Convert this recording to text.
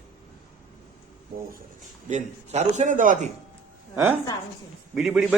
બહુ સરસ બેન, સારું છે ને દવાથી? હે? સારું છે. બીડી બીડી.